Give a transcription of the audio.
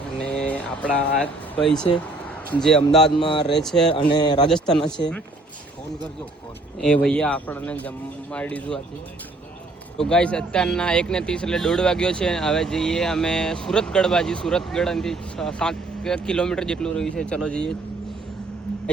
અને આપણા ભાઈ છે જે અમદાવાદમાં રહે છે અને રાજસ્થાનના છે. ફોન કરજો, ફોન. એ ભૈયા આપણને જમાડી દીધું આજે. તો ગાઈસ, અત્યારના 1:30 એટલે 1:30 વાગ્યો છે. હવે જઈએ અમે સુરતગઢ બાજુ. સુરતગઢ અહીંથી 7 કિલોમીટર જેટલું રહ્યું છે. ચલો જઈએ.